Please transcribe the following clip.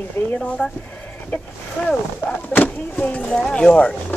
TV and all that. It's true. The TV now. York.